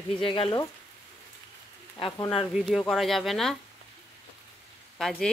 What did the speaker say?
ভিজে গেল, এখন আর ভিডিও করা যাবে না। কাজেই।